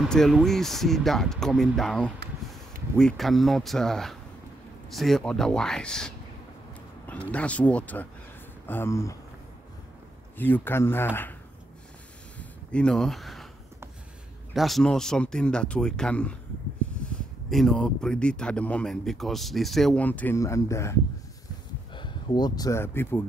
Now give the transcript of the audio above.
Until we see that coming down, we cannot say otherwise. And that's what you can, that's not something that we can predict at the moment, because they say one thing and what people.